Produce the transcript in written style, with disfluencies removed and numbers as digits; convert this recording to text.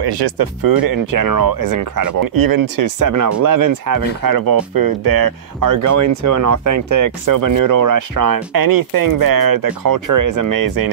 It's just the food in general is incredible. Even to 7-Elevens have incredible food there, or going to an authentic soba noodle restaurant, anything there, the culture is amazing.